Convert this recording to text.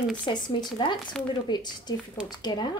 And sesame to that. It's a little bit difficult to get out.